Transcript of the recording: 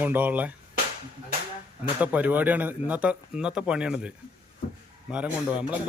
കൊണ്ടുപോകാനുള്ള ഇന്നത്തെ പരിപാടിയാണ്, ഇന്നത്തെ പണിയാണിത്. മരം കൊണ്ടുപോകാം. നമ്മളെല്ലാ.